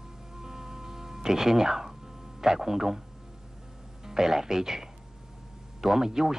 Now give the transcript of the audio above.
这些鸟在空中飞来飞去，多么悠。